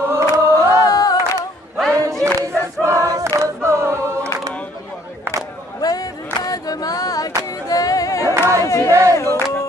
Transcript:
When Jesus Christ was born. When the mighty day. The mighty day.